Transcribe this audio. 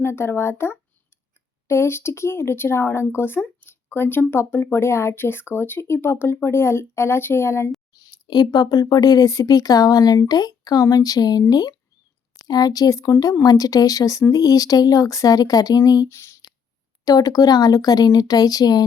తర్వాత టేస్ట్కి రుచి రావడం కోసం కొంచెం పప్పుల పొడి యాడ్ చేసుకోవచ్చు. ఈ పప్పుల పొడి ఎలా చేయాలంటే, ఈ పప్పుల పొడి రెసిపీ కావాలంటే కామెంట్ చేయండి. యాడ్ చేసుకుంటే మంచి టేస్ట్ వస్తుంది. ఈ స్టైల్లో ఒకసారి కర్రీని, తోటకూర ఆలు కర్రీని ట్రై చేయండి.